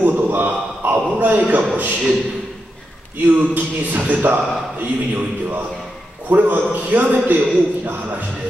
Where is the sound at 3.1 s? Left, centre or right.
Right.